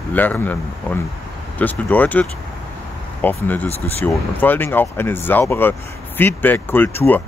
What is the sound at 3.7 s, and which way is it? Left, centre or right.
Speech, left.